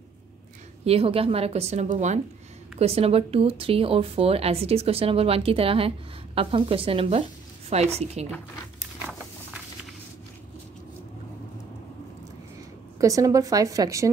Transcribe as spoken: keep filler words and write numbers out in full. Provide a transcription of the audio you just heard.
ये हो गया हमारा question number one. Question number two, three और four as it is question number one की तरह है। अब हम question number five सीखेंगे। Question number five fraction.